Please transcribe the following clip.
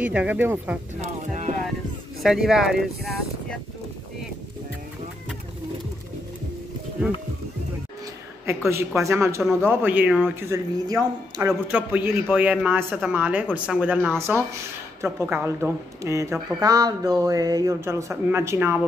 Che abbiamo fatto? No, Stradivarius. Stradivarius. Grazie a tutti. Eccoci qua, siamo al giorno dopo. Ieri non ho chiuso il video. Allora, purtroppo ieri poi Emma è stata male col sangue dal naso, troppo caldo e io già lo immaginavo.